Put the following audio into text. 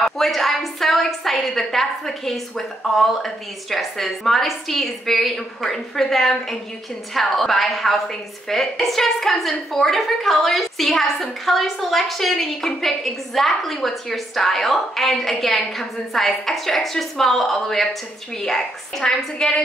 Which I'm so excited that that's the case with all of these dresses. Modesty is very important for them, and you can tell by how things fit. This dress comes in 4 different colors, so you have some color selection and you can pick exactly what's your style. And again, comes in size extra, extra small all the way up to 3X. Time to get